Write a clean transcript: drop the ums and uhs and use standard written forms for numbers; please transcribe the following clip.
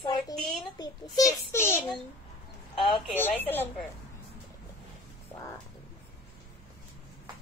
14, 15, 16. Okay, write the number. 1.